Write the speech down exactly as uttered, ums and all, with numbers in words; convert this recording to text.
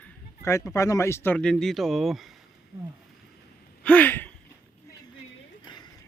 Kahit pa paano ma-store din dito, oh.